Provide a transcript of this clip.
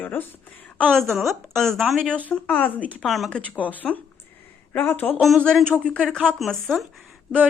Ağızdan alıp ağızdan veriyorsun. Ağzın iki parmak açık olsun. Rahat ol. Omuzların çok yukarı kalkmasın. Böyle.